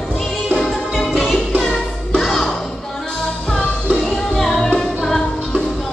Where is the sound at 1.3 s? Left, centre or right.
Left.